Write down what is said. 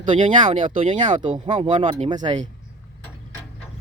ตัวยาวๆ นี่ เอาตัวยาวๆ ตัวฮองหัวน็อตนี่มาใส่